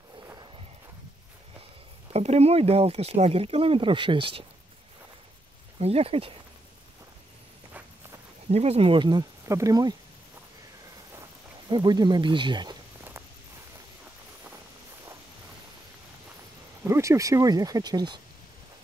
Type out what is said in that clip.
По прямой до Алтес лагерь километров 6. Но ехать невозможно. По прямой мы будем объезжать. Лучше всего ехать через